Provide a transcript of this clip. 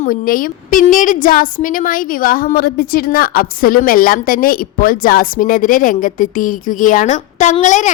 മുന്നയും പിന്നീട് ജാസ്മിനുമായി വിവാഹമുറപ്പിച്ചിരുന്ന അഫ്സലുമെല്ലാം തന്നെ ഇപ്പോൾ ജാസ്മിനെതിരെ രംഗത്തെത്തിയിരിക്കുകയാണ്. തങ്ങളെ